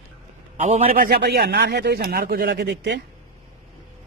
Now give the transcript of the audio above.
अब हमारे पास यहाँ पर ये अनार है, तो इस अनार को जला के देखते हैं।